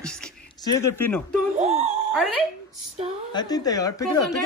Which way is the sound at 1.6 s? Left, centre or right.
Centre.